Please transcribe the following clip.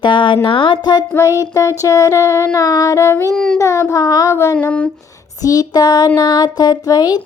సీతానాథద్వైతచరణారవిందభావనం సీతానాథద్వైత.